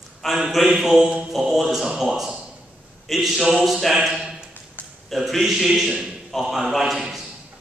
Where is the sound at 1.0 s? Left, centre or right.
Centre.